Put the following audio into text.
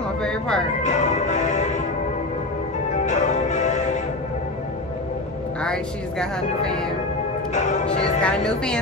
My favorite part. All right, she just got her new fan. She just got a new fan.